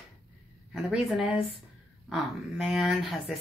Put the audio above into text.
And the reason is, oh man, has this